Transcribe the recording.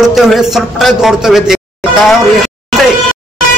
दौड़ते हुए, सरपटे दौड़ते हुए देखता है और ये।